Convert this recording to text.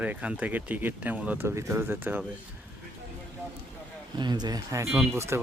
এখান থেকে টিকিট নিয়ে মূলত ভিতরে যেতে হবে। এই যে এখন বুঝতে।